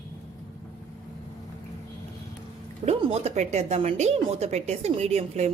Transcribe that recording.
ఇప్పుడు మూత పెట్టేద్దామండి. మూత పెట్టేసి మీడియం ఫ్లేమ్.